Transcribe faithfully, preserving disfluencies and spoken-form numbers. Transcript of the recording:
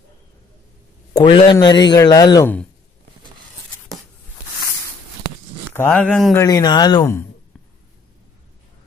குள்ளநரிகளாலும் காகங்களினாலும்.